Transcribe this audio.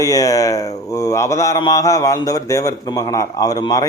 அவதாரமாக வாழ்ந்தவர் தேவர் திருமகனார். அவர்.